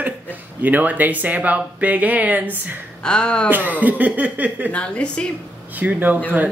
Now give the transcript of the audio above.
You know what they say about big hands. Oh. Now listen. You know.